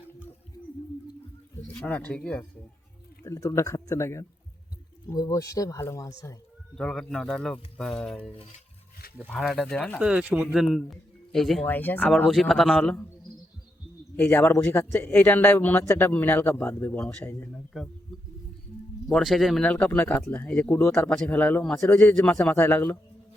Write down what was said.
না না, ঠিকই আছে। তাহলে তোরটা খাচ্ছে না কেন? ওই বসলে ভালো মাছ হয়। জলকাট না, ওটা হলো যে ভাড়াটা দেওয়া না। তো সমুদ্রের এই যে বয়স আছে। আবার বসি পাতানো হলো। এই যে আবার বসে খাচ্ছে। এই টানটায় মনে হচ্ছে একটা মিনাল কাপ বাঁধবে বড় সাইজের। বড় সাইজের মিনাল কাপ নয় কাতলা। এই যে কুডুও তার পাশে ফেলা হলো মাছের, ওই যে মাছের মাথায় লাগলো।